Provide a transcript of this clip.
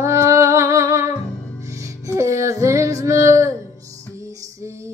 Heaven's mercy seat.